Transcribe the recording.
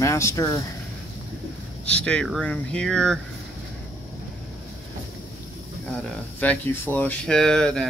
Master stateroom here. Got a VacuFlush head